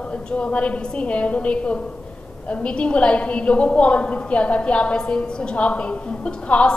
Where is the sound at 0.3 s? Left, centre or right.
Centre.